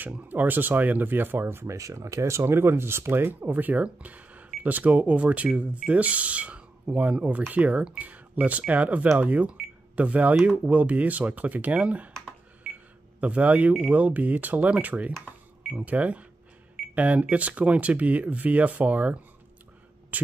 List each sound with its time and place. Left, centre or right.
0.0 s speech: right
1.8 s speech: right; by 12.1 s centre
13.2 s speech: centre
15.6 s cash register: centre
15.9 s speech: right